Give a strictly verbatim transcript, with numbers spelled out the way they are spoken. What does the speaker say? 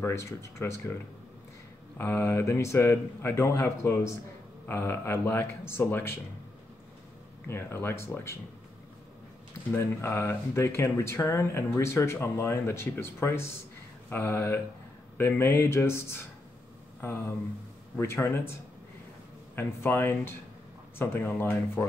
Very strict dress code. Uh, then you said, I don't have clothes. Uh, I lack selection. Yeah, I lack selection. And then uh, they can return and research online the cheapest price. Uh, they may just um, return it and find something online for.